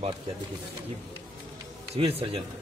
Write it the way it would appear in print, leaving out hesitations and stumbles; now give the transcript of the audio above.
बात किया। देखिए, सिविल सर्जन।